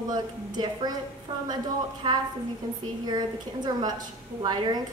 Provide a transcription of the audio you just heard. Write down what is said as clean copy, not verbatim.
Look different from adult cats. As you can see here, the kittens are much lighter in